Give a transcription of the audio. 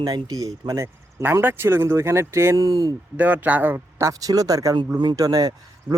98, মানে নাম ডাক ছিল, কিন্তু ওইখানে ট্রেন দেওয়া টাফ ছিল, তার কারণ ব্লুমিংটনে।